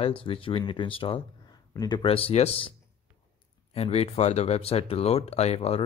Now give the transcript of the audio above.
Which we need to install. We need to press yes and wait for the website to load. I have already